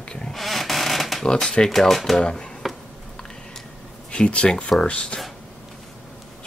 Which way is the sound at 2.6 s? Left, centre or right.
Centre.